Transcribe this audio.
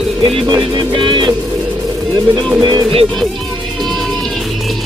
Anybody of them guys? Let me know, man. Hey.